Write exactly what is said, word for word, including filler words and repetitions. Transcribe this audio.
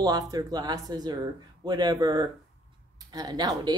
Off their glasses or whatever. Uh, nowadays.